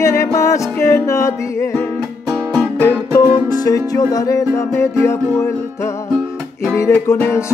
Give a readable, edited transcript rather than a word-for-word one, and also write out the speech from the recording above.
Quiere más que nadie, entonces yo daré la media vuelta y miré con el.